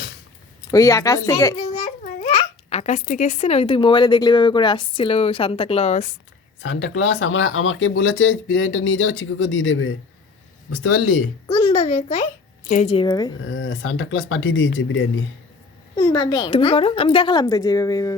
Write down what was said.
ওই আকাশ থেকে এসছে না, ওই তুই মোবাইলে দেখলে এভাবে করে আসছিল সান্তা ক্লজ। সান্টা ক্লজ আমাকে বলেছে বিরিয়ানিটা নিয়ে যাও, চিকুকে দিয়ে দেবে, বুঝতে পারলি? কোন ভাবে কয়? এই যে এইভাবে। সান্টা ক্লজ পাঠিয়ে দিয়েছে বিরিয়ানি। কোন ভাবে? তুমি করো, আমি দেখালাম তো যেভাবে এইভাবে।